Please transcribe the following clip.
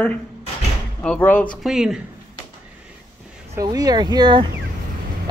Overall, it's clean. So we are here.